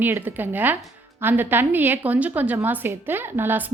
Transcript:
எடுத்துக்கங்க. அந்த தண்ணியை கொஞ்சம் கொஞ்சமாக சேர்த்து நல்லா.